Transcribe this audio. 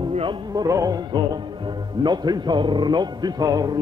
Amoroso, notte in giorno d'intorno.